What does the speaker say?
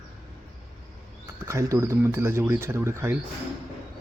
खाईल तेवढे, मग तिला जेवढी इच्छा तेवढी खाईल.